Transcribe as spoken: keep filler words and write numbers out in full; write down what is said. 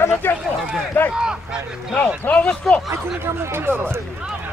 Надясно! Дай! Браво, браво, Васко!